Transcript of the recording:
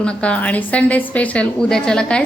नका. आणि Sunday special उद्याच्याला काय?